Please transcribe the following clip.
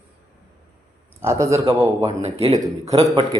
आता जर का बाबा भांडणं केले तुम्ही, खरंच फटके.